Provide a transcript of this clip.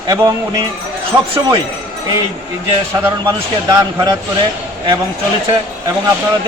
এবং উনি সবসময় এই যে সাধারণ মানুষকে দান খয়রাত করে এবং চলেছে। এবং আপনারা।